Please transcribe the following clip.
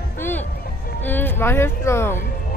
맛있어요.